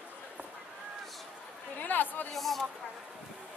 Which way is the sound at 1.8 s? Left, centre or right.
Left.